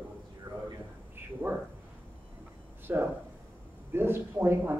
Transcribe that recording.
With 0 again? Sure. So this point on